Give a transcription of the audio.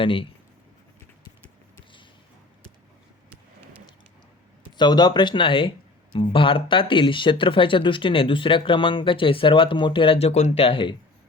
14वा प्रश्न आहे, भारतातील क्षेत्रफळाच्या दृष्टीने दुसऱ्या क्रमांकाचे सर्वात मोठे राज्य कोणते आहे?